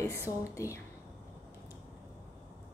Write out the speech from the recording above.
It's salty.